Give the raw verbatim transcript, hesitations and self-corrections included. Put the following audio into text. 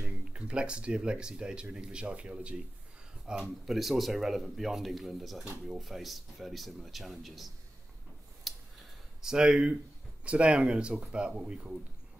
And complexity of legacy data in English archaeology, um, but it's also relevant beyond England, as I think we all face fairly similar challenges. So today I'm going to talk about what we call